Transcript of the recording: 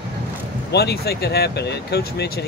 Why do you think that happened? Coach mentioned